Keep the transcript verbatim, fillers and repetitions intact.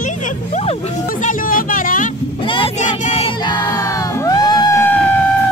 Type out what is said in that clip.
Un saludo para Gracias, Keila.